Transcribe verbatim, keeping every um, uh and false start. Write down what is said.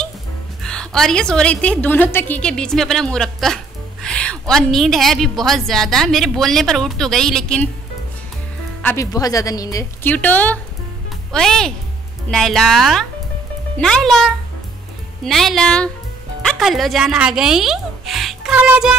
और ये सो रही थी दोनों तकिए के बीच में अपना मुंह रखकर, और नींद है अभी बहुत ज़्यादा। मेरे बोलने पर उठ तो गई लेकिन अभी बहुत ज़्यादा नींद है। क्यूटो ओए नायला नायला नायला, आ खल्लो जान आ गई, खाला जान।